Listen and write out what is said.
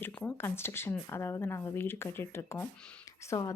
இருக்கும் கன்ஸ்ட்ரக்ஷன், அதாவது நாங்கள் வீடு கட்டிகிட்ருக்கோம். ஸோ.